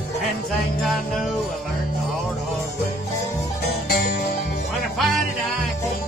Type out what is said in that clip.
And things I know I learned the hard, hard way. When I find it, I can't.